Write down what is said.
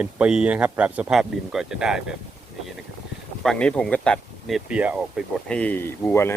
เป็นปีนะครับ ปรับสภาพดินก็จะได้แบบอย่างนี้นะครับ ฝั่งนี้ผมก็ตัดเนเปียออกไปบดให้วัวแล้ว